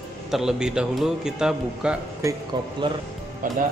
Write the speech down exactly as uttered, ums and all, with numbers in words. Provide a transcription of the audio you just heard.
Terlebih dahulu kita buka quick coupler pada.